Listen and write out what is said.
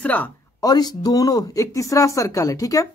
और इस दोनों एक तीसरा सर्कल है, ठीक है।